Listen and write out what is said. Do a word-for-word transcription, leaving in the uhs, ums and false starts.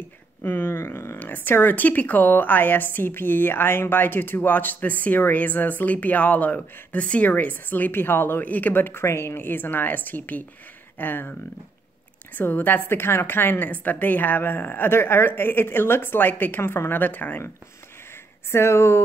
mm, stereotypical I S T P, I invite you to watch the series uh, Sleepy Hollow. The series Sleepy Hollow, Ichabod Crane is an I S T P. Um, so that's the kind of kindness that they have. Uh, other, uh, it, it looks like they come from another time. So.